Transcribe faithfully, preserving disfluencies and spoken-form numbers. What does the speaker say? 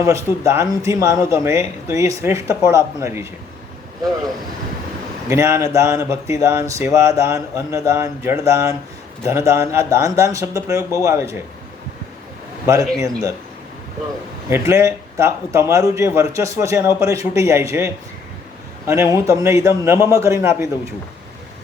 વસ્તુ દાનથી માનો તમે તો એ શ્રેષ્ઠ ફળ આપનારી છે. હમ. જ્ઞાન દાન, ભક્તિદાન, સેવાદાન, અન્નદાન, જળદાન, ધનદાન, આ દાન દાન શબ્દ પ્રયોગ બહુ આવે છે ભારતની અંદર. હમ. એટલે તા- તમારું જે વર્ચસ્વ છે એના ઉપર એ છૂટી જાય છે અને હું તમને એકદમ નમમ કરીને આપી દઉં છું.